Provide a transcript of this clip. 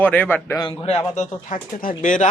পরে, বাট ঘরে আপাতত থাকতে থাকবে এরা।